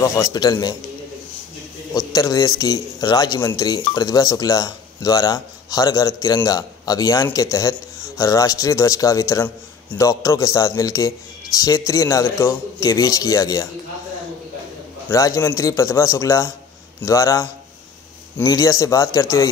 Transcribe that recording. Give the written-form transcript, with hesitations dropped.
Hospital में उत्तर प्रदेश की राज्य मंत्री प्रतिभा शुक्ला द्वारा हर घर तिरंगा अभियान के तहत राष्ट्रीय ध्वज का वितरण डॉक्टरों के साथ मिलकर क्षेत्रीय नागरिकों के बीच किया गया। राज्य मंत्री प्रतिभा शुक्ला द्वारा मीडिया से बात करते हुए।